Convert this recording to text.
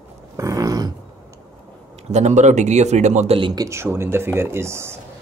The number of degree of freedom of the linkage shown in the figure is.